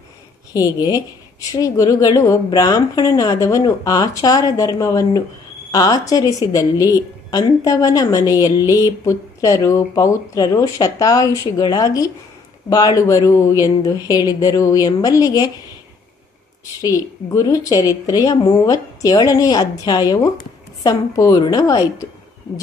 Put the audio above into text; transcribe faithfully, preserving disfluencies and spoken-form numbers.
ಹೀಗೆ ಶ್ರೀ ಗುರುಗಳು ಬ್ರಾಹ್ಮಣನಾದವನು ಆಚಾರ ಧರ್ಮವನ್ನು ಆಚರಿಸಿದಲ್ಲಿ ಅಂಥವನ ಮನೆಯಲ್ಲಿ ಪುತ್ರರು ಪೌತ್ರರು ಶತಾಯುಷಿಗಳಾಗಿ ಬಾಳುವರು ಎಂದು ಹೇಳಿದರು ಎಂಬಲ್ಲಿಗೆ ಶ್ರೀ ಗುರುಚರಿತ್ರೆಯ ಮೂವತ್ತೇಳನೇ ಅಧ್ಯಾಯವು ಸಂಪೂರ್ಣವಾಯಿತು.